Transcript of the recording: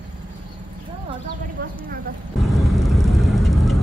जाउँ, अगाडि बस्नु न त।